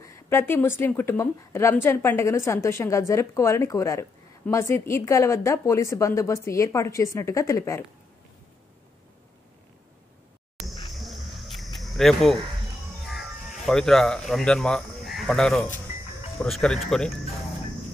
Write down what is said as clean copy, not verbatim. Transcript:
ప్రతి ముస్లిం కుటుంబం రంజాన్ పండుగను సంతోషంగా జరుపుకోవాలని కోరారు. మసీద్ ఈద్గాల వద్ద పోలీసు బందోబస్తు ఏర్పాటు చేసినట్టుగా తెలిపారు. రేపు పవిత్ర రంజాన్ పండుగను పురస్కరించుకొని.